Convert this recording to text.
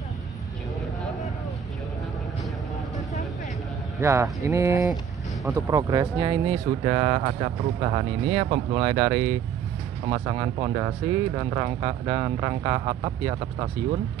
Ya, ini untuk progresnya ini sudah ada perubahan ini ya, mulai dari pemasangan pondasi dan rangka atap ya, atap stasiun.